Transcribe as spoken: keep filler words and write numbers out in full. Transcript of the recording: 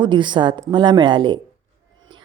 दिवसात मला मिळाले.